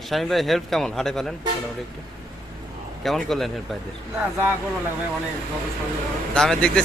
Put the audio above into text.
শামীম ভাই, হেল্প কেমন হাটে পেলেন মোটামুটি একটু কেমন করলেন হেল্প ভাইদের? না, যা করবো লাগবে অনেক যত। দামের দিক দিয়ে।